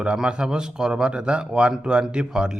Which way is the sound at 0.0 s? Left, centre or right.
Centre.